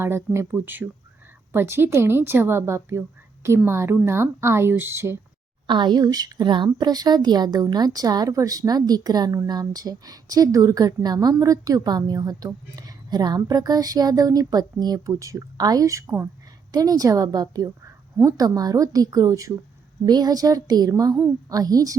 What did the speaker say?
બાળકને પૂછ્યું. પછી તેણે જવાબ આપ્યો કે મારું નામ આયુષ છે. આયુષ રામપ્રસાદ યાદવના 4 વર્ષના દીકરાનું નામ છે, જે દુર્ઘટનામાં મૃત્યુ પામ્યો હતો. રામપ્રકાશ યાદવની પત્નીએ પૂછ્યું, આયુષ કોણ? તેણે જવાબ આપ્યો, હું તમારો દીકરો છું. 2013માં હું અહીં જ.